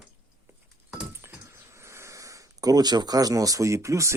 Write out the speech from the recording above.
Коротше, в кожного свої плюси.